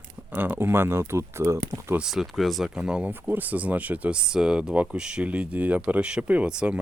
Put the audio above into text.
У мене тут, ну, хто слідкує за каналом, в курсі, значить, ось два кущі Лідії я перещепив, а це в